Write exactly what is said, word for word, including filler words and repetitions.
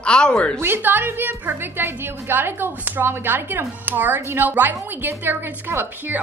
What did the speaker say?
Hours. We thought it'd be a perfect idea. We gotta go strong. We gotta get them hard. You know, right when we get there, we're gonna just have a pure,